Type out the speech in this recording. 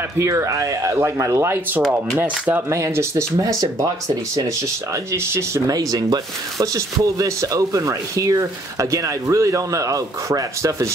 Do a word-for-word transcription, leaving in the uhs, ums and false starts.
Here, I like my lights are all messed up, man. Just this massive box that he sent is just, uh, just, just amazing. But let's just pull this open right here. Again, I really don't know. Oh, crap. Stuff is